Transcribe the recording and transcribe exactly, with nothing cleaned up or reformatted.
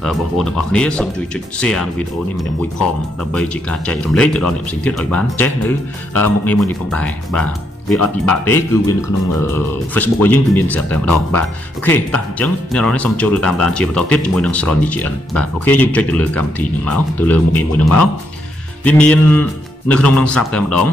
បងប្អូនទាំងអស់គ្នាសូមជួយចុច share វីដេអូនេះម្នាក់មួយផងដើម្បីជាការចែករំលែកទៅដល់អ្នកផ្សេងទៀតឲ្យបានចេះនៅមុខងារមួយនេះផងដែរបាទវាអត់ពិបាកទេគឺវានៅក្នុង Facebook របស់យើងគឺមានស្រាប់តែម្ដងបាទ។ OK តោះអញ្ចឹងអ្នកនរនេះសូមចូលទៅតាមដានជាបន្តទៀតជាមួយនឹង Sron D G N បាទ។ OK យើងចុចទៅលើកម្មវិធីនឹងមកទៅលើមុខងារមួយនឹងមកវាមាននៅក្នុងនឹងស្រាប់តែម្ដង។